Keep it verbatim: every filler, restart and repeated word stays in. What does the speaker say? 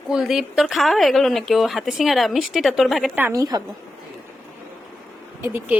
কুলদীপ, তোর খাওয়া হয়ে গেল নাকি? ও হাতে সিঙ্গারা, মিষ্টিটা তোর ভাগেরটা আমিই খাবো। এদিকে।